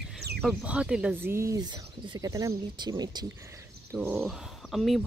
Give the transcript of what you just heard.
और बहुत ही लजीज, जिसे कहते हैं ना मीठी मीठी। तो अम्मी।